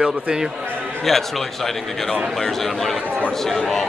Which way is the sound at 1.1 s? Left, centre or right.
Centre.